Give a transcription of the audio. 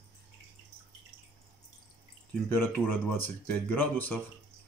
Температура 25 градусов.